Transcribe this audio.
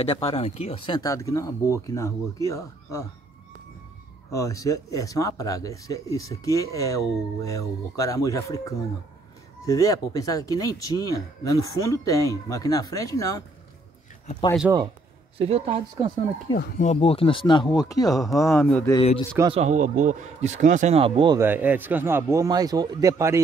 Deparando aqui, ó, sentado aqui numa boa aqui na rua aqui, ó, ó. Ó, essa é uma praga. Isso aqui é o caramujo africano. Você vê, pô, pensava que aqui nem tinha. Lá no fundo tem, mas aqui na frente não. Rapaz, ó, você viu, eu tava descansando aqui, ó, numa boa aqui na rua aqui, ó. Ah, meu Deus, descansa uma rua boa, descansa aí numa boa, velho. É, descansa numa boa, mas eu deparei.